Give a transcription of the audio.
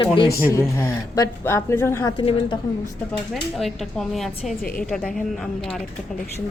বেশি, অনেক হেভি, হ্যাঁ। বাট আপনি যখন হাতে নেবেন তখন বুঝতে পারবেন। ওয়েটটা কমই আছে। যে এটা দেখেন, আমরা আরেকটা কালেকশন।